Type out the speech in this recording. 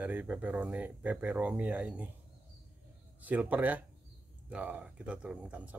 Dari peperomia ini silver ya. Nah, kita turunkan.